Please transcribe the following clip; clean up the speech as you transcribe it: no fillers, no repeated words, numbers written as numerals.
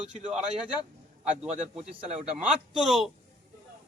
ছিল 2500, আর 2025 সালে ওটা মাত্র।